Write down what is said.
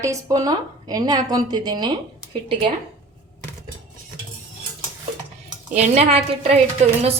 Tea spoon ಎಣ್ಣೆ ಹಾಕೊತಿದ್ದೀನಿ ಹಿಟ್ಟಿಗೆ. ಎಣ್ಣೆ ಹಾಕಿಟ್ರೆ ಹಿಟ್ಟು ಇನ್ನೂ.